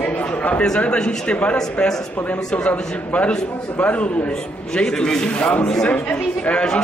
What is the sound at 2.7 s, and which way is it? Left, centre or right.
Speech, left.